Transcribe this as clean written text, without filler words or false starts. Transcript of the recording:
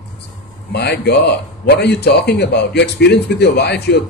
My God, what are you talking about? Your experience with your wife, your